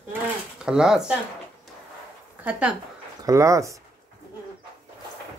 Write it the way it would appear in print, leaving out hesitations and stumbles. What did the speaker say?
हाँ। खलास। खत्म। खलास।